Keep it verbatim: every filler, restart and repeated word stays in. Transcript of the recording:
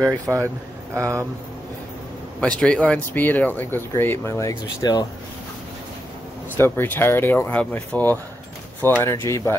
Very fun. Um, my straight line speed I don't think was great. My legs are still, still pretty tired. I don't have my full, full energy, but.